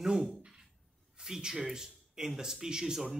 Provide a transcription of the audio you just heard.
New features in the species or